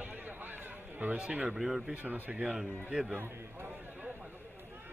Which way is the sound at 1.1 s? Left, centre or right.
Right.